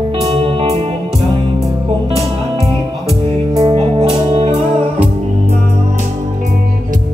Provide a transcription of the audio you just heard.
ห่วงดวงใจคงหันนี้ไป บอกของ